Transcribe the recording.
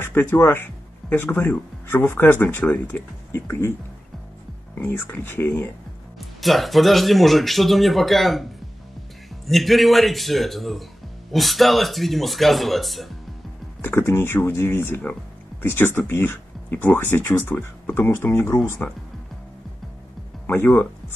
H5OH. Я же говорю, живу в каждом человеке. И ты не исключение. Так, подожди, мужик, что-то мне пока не переварить все это. Ну, усталость, видимо, сказывается. Так это ничего удивительного. Ты сейчас тупишь и плохо себя чувствуешь, потому что мне грустно. Мое